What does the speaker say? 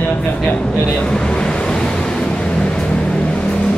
Yuk, yuk, yuk, yuk, yuk.